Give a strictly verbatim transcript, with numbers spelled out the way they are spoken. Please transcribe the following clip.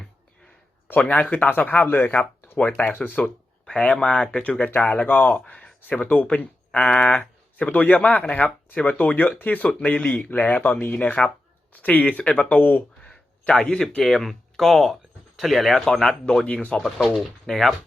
ผลงานคือตามสภาพเลยครับห่วยแตกสุดๆ แพ้มากระจุยกระจายแล้วก็เสียประตูเป็นอ่าเสียประตูเยอะมากนะครับ เสียประตูเยอะที่สุดในลีกแล้วตอนนี้นะครับ สี่สิบเอ็ด ประตู จาก ยี่สิบ เกม ก็เฉลี่ยแล้วตอนนัดโดนยิง สอง ประตูนะครับ